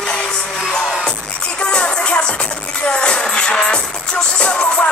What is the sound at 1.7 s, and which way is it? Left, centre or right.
Music, left.